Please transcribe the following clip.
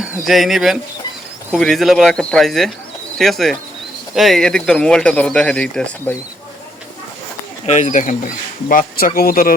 যেই নেবেন খুবই রিজনেবল একটা প্রাইসে, ঠিক আছে। এই এদিক ধর, মোবাইলটা ধরো, দেখা দিতে ভাই। এই যে দেখেন ভাই, বাচ্চা কবুতরের।